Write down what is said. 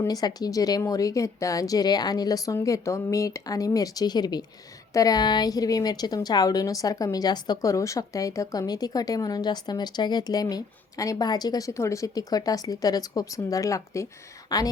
फोडणीसाठी जिरे मोहरी जिरे आणि लसूण घेतो, मीठ आणि मिरची हिरवी. तर हिरवी मिरची तुमच्या आवडीनुसार कमी जास्त करू शकता. इथं कमी तिखट आहे म्हणून जास्त मिरच्या घेतल्या मी. आणि भाजी कशी थोडीशी तिखट असली तरच खूप सुंदर लागते. आणि